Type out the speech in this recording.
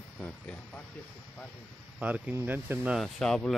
Okay, parking అని చిన్న షాపులు.